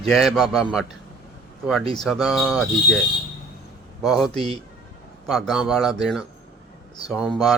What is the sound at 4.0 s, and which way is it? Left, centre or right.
A man's voice, centre.